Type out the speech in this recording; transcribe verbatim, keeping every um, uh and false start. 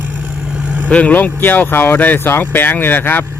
เพิ่งลงเกี่ยวเขาได้สองแปลงนี่แหละครับ